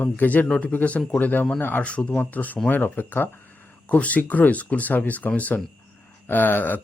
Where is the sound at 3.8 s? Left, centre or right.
Left.